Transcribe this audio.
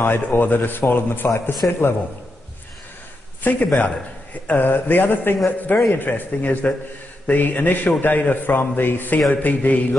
Or that are smaller than the 5% level. Think about it. The other thing that's very interesting is that the initial data from the COPD.